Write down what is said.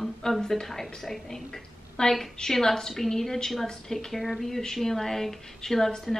Of the types, I think. Like, she loves to be needed. She loves to take care of you. She loves to know.